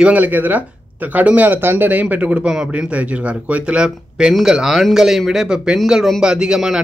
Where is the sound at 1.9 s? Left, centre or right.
Right.